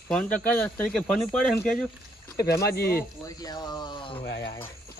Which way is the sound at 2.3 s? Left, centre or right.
Left.